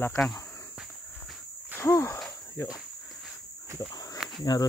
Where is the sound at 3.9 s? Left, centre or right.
Left.